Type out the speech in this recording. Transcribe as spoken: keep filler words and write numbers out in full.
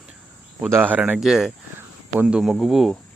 ಉದಾಹರಣೆಗೆ, ಒಂದು ಮಗುವು.